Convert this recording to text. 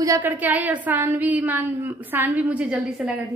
पूजा करके आई और सानवी मुझे जल्दी से लगा दी।